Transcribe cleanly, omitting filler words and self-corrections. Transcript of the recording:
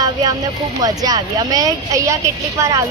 આવ્યા, અમને ખૂબ મજા આવી. અમે અહીંયા કેટલીક વાર.